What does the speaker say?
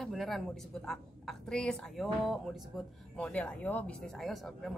Beneran mau disebut aktris, ayo, mau disebut model, ayo, bisnis, ayo, selebgram.